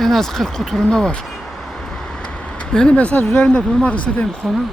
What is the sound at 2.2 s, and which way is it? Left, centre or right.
Vehicle, centre.